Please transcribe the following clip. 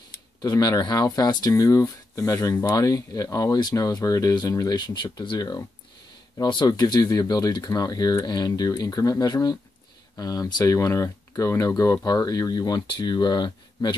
Doesn't matter how fast you move the measuring body, it always knows where it is in relationship to zero. It also gives you the ability to come out here and do increment measurement. Say you want to go no go apart, or you want to measure.